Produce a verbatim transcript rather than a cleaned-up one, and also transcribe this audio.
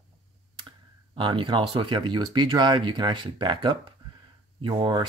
Um, you can also, if you have a U S B drive, you can actually back up your